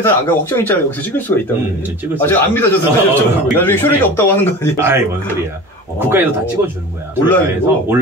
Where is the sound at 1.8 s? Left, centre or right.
Centre.